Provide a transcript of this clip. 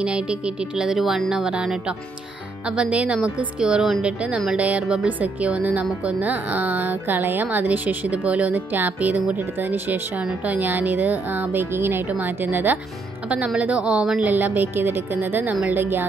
ആയിട്ട് കിട്ടിയിട്ടുള്ളത് ഒരു 1 അവറാണ് കേട്ടോ. അപ്പം എന്തേ നമുക്ക് സ്ക്യൂർ കൊണ്ടിട്ട് നമ്മളുടെ എയർ ബബിൾസൊക്കെ ഒന്ന് നമുക്കൊന്ന് കളയാം. അതിനുശേഷം ഇതുപോലെ ഒന്ന് ടാപ്പ് ചെയ്തും കൂടി എടുത്തതിന് ശേഷമാണ് കേട്ടോ ഞാനിത് ബേക്കിങ്ങിനായിട്ട് മാറ്റുന്നത്. അപ്പം നമ്മളിത് ഓവണിലല്ല ബേക്ക് ചെയ്തെടുക്കുന്നത്, നമ്മളുടെ ഗ്യാസ്.